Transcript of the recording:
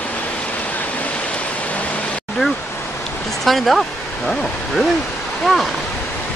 Do? Just turn it off. Oh, really? Yeah.